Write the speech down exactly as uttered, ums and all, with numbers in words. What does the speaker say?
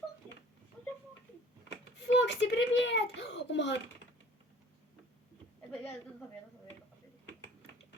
Фоксі. Ось Фоксі. Фоксі, привіт! Oh my God. Я, я до тебе, я до тебе, я до тебе.